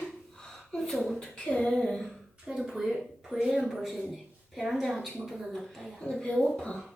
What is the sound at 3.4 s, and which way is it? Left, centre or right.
A woman's voice, centre.